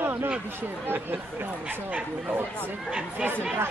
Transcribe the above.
No, dicevo, no, lo so, se mi fosse entrato.